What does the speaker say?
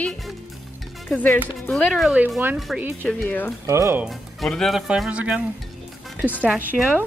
Because there's literally one for each of you. Oh, what are the other flavors again? Pistachio.